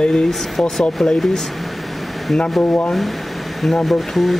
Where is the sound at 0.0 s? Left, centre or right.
Left.